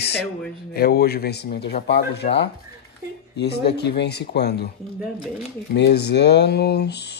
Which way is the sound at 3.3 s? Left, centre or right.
Left.